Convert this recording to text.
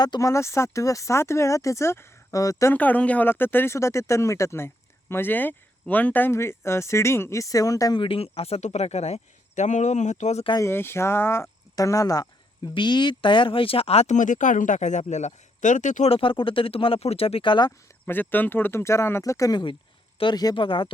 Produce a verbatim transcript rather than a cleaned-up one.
तुम्हाला सात सात वेळा त्याचं अ, तण काढून घ्यावं लागतं, तरीसुद्धा ते तण मिटत नाही. म्हणजे one time we seeding is seven time weeding असा तो प्रकार आहे. त्यामुळं महत्त्वाचं काय आहे, ह्या तणाला बी तयार व्हायच्या आतमध्ये काढून टाकायचं आपल्याला, तर ते थोडंफार कुठंतरी तुम्हाला पुढच्या पिकाला म्हणजे तण थोडं तुमच्या रानातलं कमी होईल. तर हे बघा.